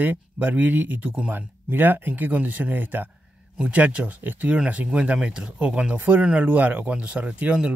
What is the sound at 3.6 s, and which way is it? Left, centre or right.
Speech, right.